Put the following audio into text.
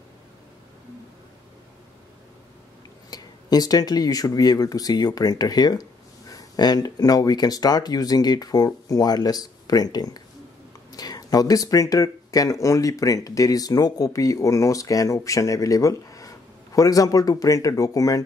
Instantly you should be able to see your printer here, and now we can start using it for wireless printing. Now this printer can only print, there is no copy or no scan option available. For example, to print a document,